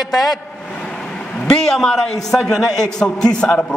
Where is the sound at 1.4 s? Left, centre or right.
Centre.